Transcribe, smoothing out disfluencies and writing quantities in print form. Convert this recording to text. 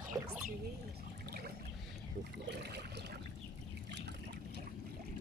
It's too weird.